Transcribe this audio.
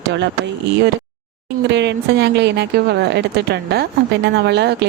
പറ്റുള്ളൂ. അപ്പോൾ ഈ ഒരു ഇൻഗ്രീഡിയൻസ് ഞാൻ ക്ലീനാക്കി എടുത്തിട്ടുണ്ട്. പിന്നെ നമ്മൾ